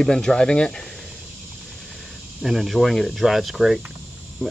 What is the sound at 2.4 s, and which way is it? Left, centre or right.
Speech, centre.